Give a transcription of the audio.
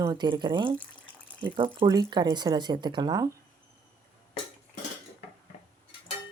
ஊற்றிருக்கிறேன். இப்போ புளி கரைசலை சேர்த்துக்கலாம்.